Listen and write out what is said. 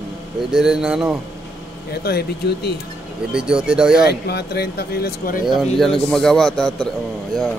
Pwede rin ano. Ito, heavy duty. Heavy duty daw yan. Kahit mga 30 kilos, 40 kilos. Ayan, yan ang gumagawa. Oh, yan.